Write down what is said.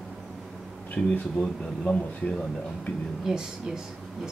3 weeks ago, the lump was here on the armpit. Yes.